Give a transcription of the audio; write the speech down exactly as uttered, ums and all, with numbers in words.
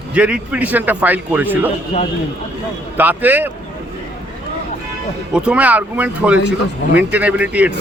যে writ পিটিশনটা file করেছিল, তাতে প্রথমে আর্গুমেন্ট হয়েছিল মেনটেনেবিলিটি।